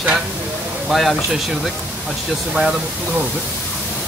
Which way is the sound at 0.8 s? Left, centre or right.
Centre.